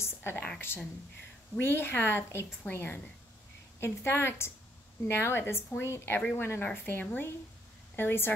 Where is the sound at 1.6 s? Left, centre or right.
Left.